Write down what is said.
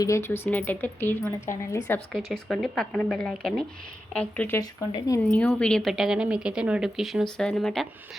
Video చూసినట్టయితే please మన ఛానల్ని సబ్స్క్రైబ్ చేసుకోండి. పక్కన బెల్ ఐకాన్ని యాక్టివ్ చేసుకోండి. నేను న్యూ వీడియో పెట్టగానే మీకైతే నోటిఫికేషన్ వస్తుంది అనమాట.